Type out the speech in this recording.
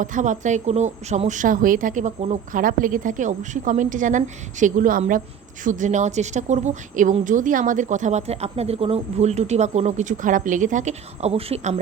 কথাবার্তায় কোনো সমস্যা হয়ে থাকে বা কোনো খারাপ লেগে থাকে, অবশ্যই কমেন্টে জানান, সেগুলো আমরা শুধরে নেওয়ার চেষ্টা করব। এবং যদি আমাদের কথাবার্তায় আপনাদের কোনো ভুল ত্রুটি বা কোনো কিছু খারাপ লেগে থাকে, অবশ্যই আমরা।